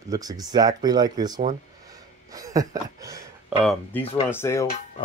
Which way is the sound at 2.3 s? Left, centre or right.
Centre.